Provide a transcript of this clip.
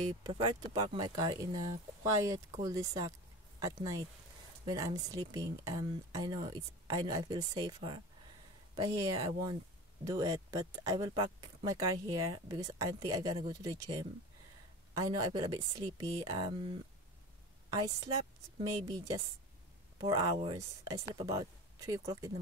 Prefer to park my car in a quiet cul-de-sac at night when I'm sleeping. I know I feel safer. But here I won't do it. But I will park my car here because I think I gotta go to the gym. I know I feel a bit sleepy. I slept maybe just 4 hours. I slept about 3 o'clock in the